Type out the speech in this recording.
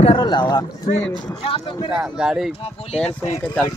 करो लावा गाड़ी तेल सुन के चल।